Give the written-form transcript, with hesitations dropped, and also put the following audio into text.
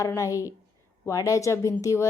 नाही. वाड्याच्या भिंतीवर.